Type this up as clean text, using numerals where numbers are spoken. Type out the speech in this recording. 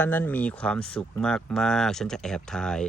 นั้นมีความสุขมากๆ ฉันจะแอบถ่าย